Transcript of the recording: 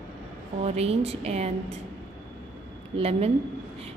Orange and lemon.